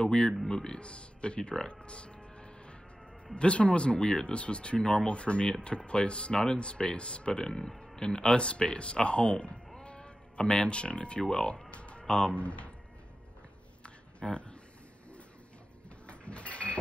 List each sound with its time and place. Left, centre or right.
0.0 s speech: left
0.7 s speech: left
7.4 s speech: centre
11.7 s a sound: left
13.8 s a sound: left
16.1 s printer: left